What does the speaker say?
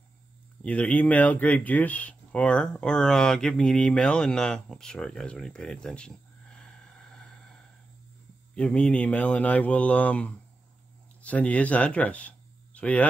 Either email Grapejuice or give me an email and I'm sorry guys when you pay attention. Give me an email and I will send you his address. So yeah.